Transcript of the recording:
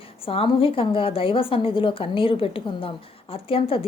సామూహికంగా దైవ సన్నిధిలో కన్నీరు పెట్టుకుందాం. అత్యంత.